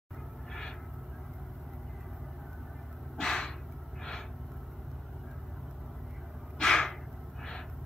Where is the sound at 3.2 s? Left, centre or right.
Centre.